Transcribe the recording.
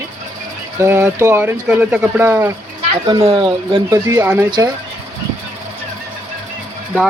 तर तो ऑरेंज कलरचा कपडा आपण गणपती आणायच्या 10.